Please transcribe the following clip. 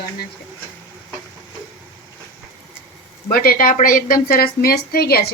છે. બટેટા આપણા એકદમ સરસ મેશ થઈ ગયા છે.